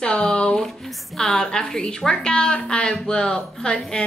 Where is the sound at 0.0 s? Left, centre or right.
Centre.